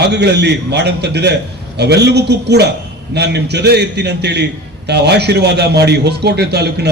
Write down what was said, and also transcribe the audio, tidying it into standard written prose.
ಭಾಗಗಳಲ್ಲಿ ಮಾಡಂತದ್ದಿದೆ. ಅವೆಲ್ಲವಕ್ಕೂ ಕೂಡ ನಾನು ನಿಮ್ಮ ಜೊತೆ ಇರ್ತೀನಿ ಅಂತೇಳಿ ತಾವು ಆಶೀರ್ವಾದ ಮಾಡಿ ಹೊಸಕೋಟೆ ತಾಲೂಕಿನ.